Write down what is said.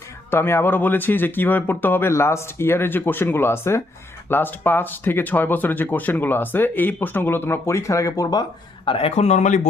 তো আমি আবারও বলেছি যে কিভাবে পড়তে হবে। লাস্ট ইয়ারের যে কোশ্চেনগুলো আছে, লাস্ট 5 থেকে 6 বছরের যে কোশ্চেনগুলো আছে, এই প্রশ্নগুলো তোমরা পরীক্ষার আগে পড়বা। আর এখন নর্মালি।